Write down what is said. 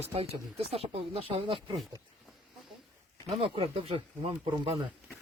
Rozpalić ogień. To jest nasz priorytet. Mamy akurat dobrze, bo mamy porąbane.